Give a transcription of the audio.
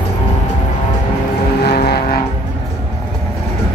(no speech)